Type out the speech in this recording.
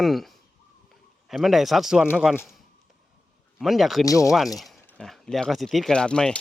ให้มันได้สัดส่วนเขาก่อน มันอยากขึ้นอยู่ว่านนี่ แล้วก็สิติดกระดาษใหม่